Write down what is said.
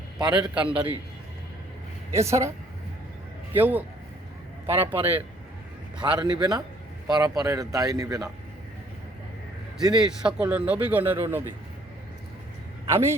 পারের কাণ্ডারি। এছাড়া কেউ পারাপারের ভার নিবে না, পারাপারের দায় নিবে না, যিনি সকল নবীগণেরও নবী। আমি।